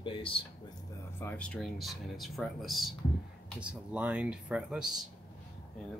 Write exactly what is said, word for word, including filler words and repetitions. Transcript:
Bass with uh, five strings, and it's fretless. It's a lined fretless, and it